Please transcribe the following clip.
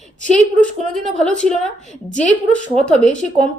সেই পুরুষ কোনোদিনও ভালো ছিল না। যে পুরুষ সৎ হবে সে কম।